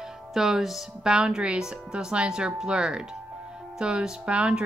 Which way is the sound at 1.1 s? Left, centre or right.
Centre.